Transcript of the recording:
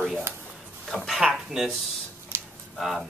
Compactness,